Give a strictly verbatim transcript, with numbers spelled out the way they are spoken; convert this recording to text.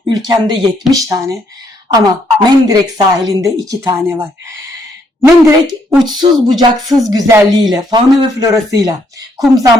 Ülkemde yetmiş tane ama Mendirek sahilinde iki tane var. Mendirek uçsuz bucaksız güzelliğiyle, fauna ve florasıyla, kum.